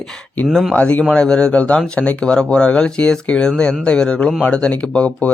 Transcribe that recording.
இன்னும் அதிகமான வீரர்கள் தான் சென்னைக்கு வரப்போகிறார்கள். சிஎஸ்கேவிலிருந்து எந்த வீரர்களும் அடுத்த அணிக்கு போக.